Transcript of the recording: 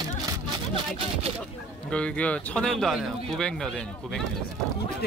이거 1000엔도 안 해요. 900 몇 엔, 900 몇 엔.